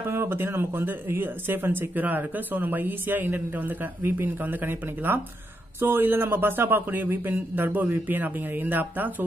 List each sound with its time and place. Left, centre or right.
0.0 s speech: right